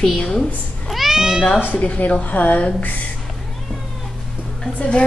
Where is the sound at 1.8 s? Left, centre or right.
Left.